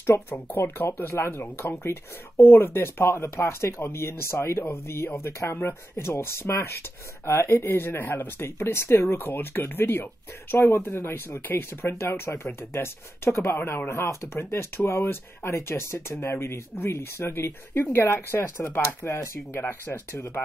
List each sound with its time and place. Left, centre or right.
0.0 s speech: left
13.6 s speech: left
13.8 s speech: left